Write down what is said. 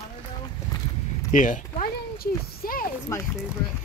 Yeah. Why didn't you say? It's my favorite.